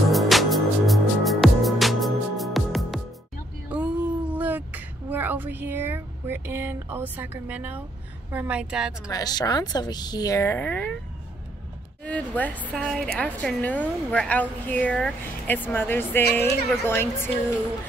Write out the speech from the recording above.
Ooh, look, we're over here. We're in Old Sacramento, where my dad's restaurant's over here. Good West Side afternoon. We're out here. It's Mother's Day. We're going to